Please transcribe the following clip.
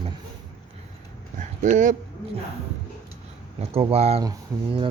มัน ปึ๊บ แล้วก็วางนี้แล้ว